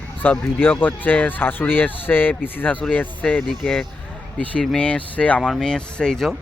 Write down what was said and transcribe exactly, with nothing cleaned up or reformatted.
সব ভিডিও করছে, শাশুড়ি এসছে, পিসি শাশুড়ি এসছে, এদিকে পিসির মেয়ে এসছে, আমার মেয়ে এসছে, এই যে।